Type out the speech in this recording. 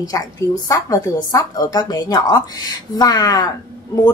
Trạng thiếu sắt và thừa sắt ở các bé nhỏ. Và một